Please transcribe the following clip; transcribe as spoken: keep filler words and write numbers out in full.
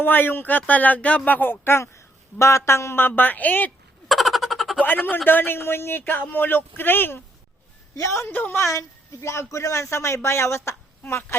Wayong ka talaga, bako kang batang mabait. Kung ano mo daw ning munyika mo lukring. Yaon duman, biglaan ko naman sa may bayawas ta. Maka.